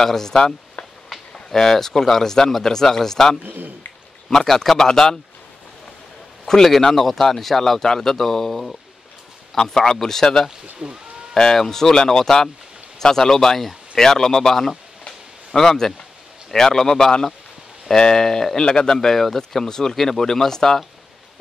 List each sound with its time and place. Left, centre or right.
0.0 s speech: centre
0.8 s a sound: left
1.3 s speech: centre
3.4 s a man's voice: right
4.3 s speech: centre
6.4 s a man's voice: centre
10.8 s speech: right
11.3 s speech: centre
15.0 s a sound: centre
16.5 s speech: centre
18.2 s speech: centre
18.7 s speech: left
18.9 s speech: centre